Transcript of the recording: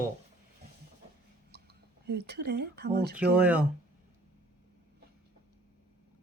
이 틀에 오, 담아줄게요. 귀여워요.